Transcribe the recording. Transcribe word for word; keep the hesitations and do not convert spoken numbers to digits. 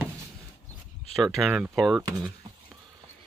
Start tearing it apart and